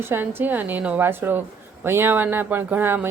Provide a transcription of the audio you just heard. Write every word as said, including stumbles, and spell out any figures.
નિશાન છે અને એનો વાછડો વૈયાવાના પણ ઘણા.